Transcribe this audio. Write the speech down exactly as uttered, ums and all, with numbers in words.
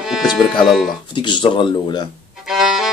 وكتبرك على الله في ديك الجرة الأولى.